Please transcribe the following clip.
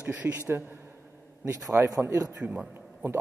Geschichte nicht frei von Irrtümern und